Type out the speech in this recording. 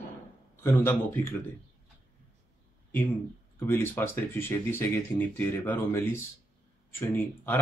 თქვენ უნდა მოფიქრდე. იმ კბილის პასტებში შედის ეგეთი ნივთიერება, რომელიც ჩვენი არა.